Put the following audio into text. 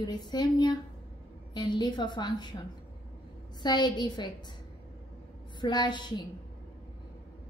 Uricemia and liver function. Side effects: flushing.